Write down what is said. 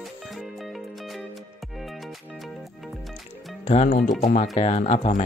Dan untuk pemakaian Abamectin